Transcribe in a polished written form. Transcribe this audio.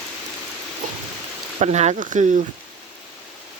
ปัญหาก็คือ